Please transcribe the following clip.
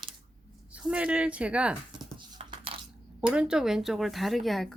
소매를 제가 오른쪽 왼쪽을 다르게 할